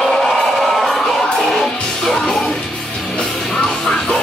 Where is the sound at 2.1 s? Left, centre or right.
Centre.